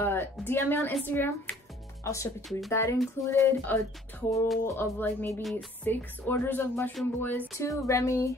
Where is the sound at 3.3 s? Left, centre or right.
Left.